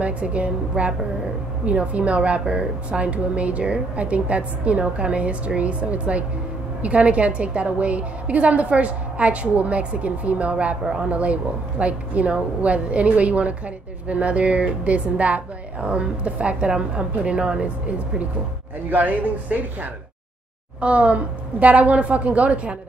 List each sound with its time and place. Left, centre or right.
0.0 s a woman's voice: right
18.9 s a woman's voice: right